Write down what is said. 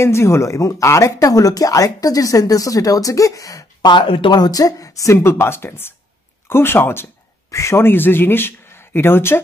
হলো। এবং আরেকটা হলো কি, আরেকটা যে সেন্টেন্সটা সেটা হচ্ছে কি তোমার হচ্ছে simple past tense. খুব সহজ, ভীষণ ইজি জিনিস এটা হচ্ছে।